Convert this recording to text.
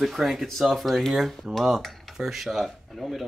The crank itself right here. And well, first shot. I normally don't.